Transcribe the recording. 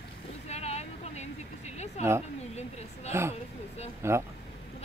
Du ser det er når kaninen sitter stille, så er det null interesse der for å snuse. Ja.